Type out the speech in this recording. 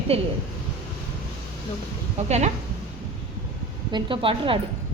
తెలియదు. ఓకేనా? వెనుక పాటు రెడీ.